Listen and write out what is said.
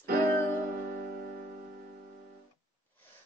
Through.